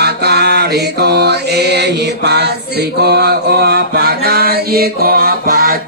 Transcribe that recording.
akāliko ehipassiko opanayiko